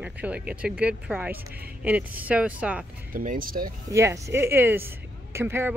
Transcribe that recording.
Acrylic. It's a good price and it's so soft. The Mainstay? Yes, it is comparable.